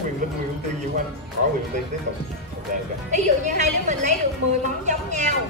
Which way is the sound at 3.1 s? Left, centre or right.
Right.